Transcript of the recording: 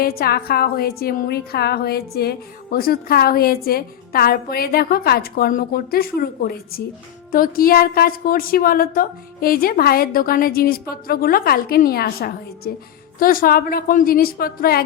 চা খাওয়া হয়েছে, মুড়ি খাওয়া হয়েছে, ওষুধ খাওয়া হয়েছে। তারপরে দেখো কাজকর্ম করতে শুরু করেছি। তো কি আর কাজ করছি বলো তো, এই যে ভাইয়ের দোকানের জিনিসপত্রগুলো কালকে নিয়ে আসা হয়েছে। তো সব রকম জিনিসপত্র।